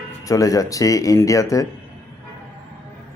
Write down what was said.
চলে যাচ্ছি ইন্ডিয়াতে।